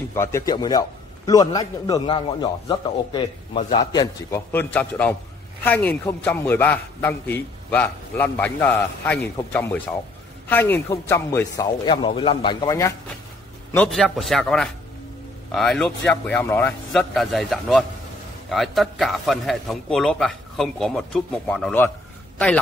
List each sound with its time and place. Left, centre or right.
0.1 s a man's voice: centre
13.7 s a man's voice: centre